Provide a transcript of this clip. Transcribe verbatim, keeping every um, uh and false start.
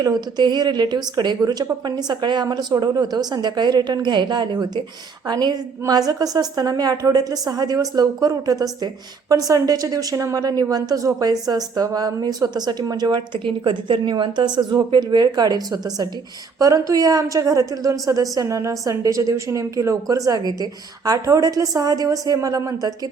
गेलो होतो तेही रिलेटिव्सकडे. गुरुच्या पप्पांनी सकाळी आम्हाला सोडवलं होतं, संध्याकाळी रिटर्न घ्यायला आले होते. आणि माझं कसं असतं ना, मी आठवड्यातले सहा दिवस लवकर उठत असते, पण संडेच्या दिवशी ना मला निवांत झोपायचं असतं. वा- मी स्वतःसाठी म्हणजे वाटतं की कधीतरी निवांत असं झोपेल, वेळ काढेल स्वतःसाठी. परंतु या आमच्या घरातील दोन सदस्यांना ना संडेच्या दिवशी नेमकी लवकर जाग येते. आठवड्यातले सहा दिवस हे मला म्हणतात की.